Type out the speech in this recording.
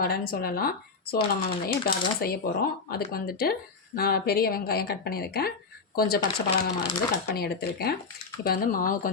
வடைன்னு சொல்லலாம். ஸோ நம்ம வந்து இப்போ அதான் செய்ய போகிறோம். அதுக்கு வந்துட்டு நான் பெரிய வெங்காயம் கட் பண்ணியிருக்கேன். கொஞ்சம் பச்சை மிளகாய் வந்து கட் பண்ணி எடுத்திருக்கேன். இப்போ வந்து மாவு கொஞ்சம்.